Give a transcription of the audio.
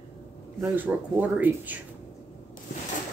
Those were a quarter each.